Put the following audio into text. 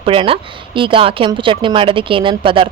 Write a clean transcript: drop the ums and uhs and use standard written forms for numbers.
ಬಿಡೋಣ. ಈಗ ಕೆಂಪು ಚಟ್ನಿ ಮಾಡೋದಕ್ಕೆ ಏನೇನು ಪದಾರ್ಥ.